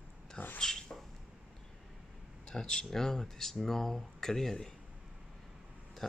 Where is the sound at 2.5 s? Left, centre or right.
Centre.